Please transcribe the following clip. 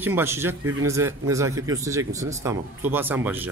Kim başlayacak? Birbirinize nezaket gösterecek misiniz? Tamam. Tuğba sen başlayacaksın.